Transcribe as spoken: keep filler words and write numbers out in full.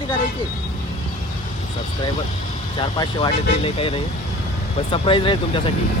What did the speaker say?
करायचे? सबस्क्रायबर चार पाचशे वाढले तरी लय काही नाही, पण सरप्राईज राहील तुमच्यासाठी.